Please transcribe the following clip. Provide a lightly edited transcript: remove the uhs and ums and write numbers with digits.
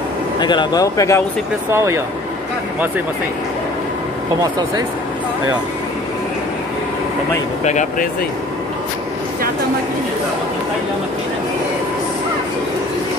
Aí, galera, agora eu vou pegar o sem pessoal aí, ó. Mostra aí, mostra aí. Vou mostrar vocês? Aí, ó. Toma aí, vou pegar pra eles aí. Já estamos aqui. Tá ilhama aqui, né?